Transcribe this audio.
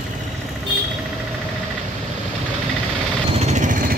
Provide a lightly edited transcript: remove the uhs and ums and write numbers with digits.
(no speech)